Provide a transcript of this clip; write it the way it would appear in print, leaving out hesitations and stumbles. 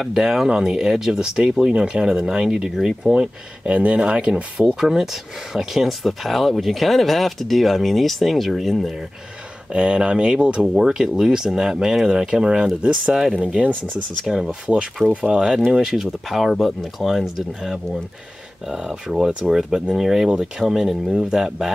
Down on the edge of the staple, you know, kind of the 90-degree point, and then I can fulcrum it against the pallet, which you kind of have to do. I mean, these things are in there, and I'm able to work it loose in that manner. Then I come around to this side, and again, since this is kind of a flush profile, I had no issues with the power button. The Kleins didn't have one, for what it's worth, but then you're able to come in and move that back.